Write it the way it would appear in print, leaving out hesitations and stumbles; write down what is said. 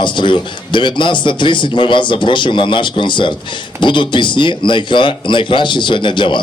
Настрою. 19:30 ми вас запрошуємо на наш концерт. Будуть пісні найкращі сьогодні для вас.